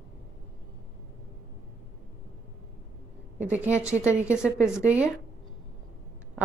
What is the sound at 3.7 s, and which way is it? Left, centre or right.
A woman's voice, centre.